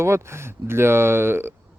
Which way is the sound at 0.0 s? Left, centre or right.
Right.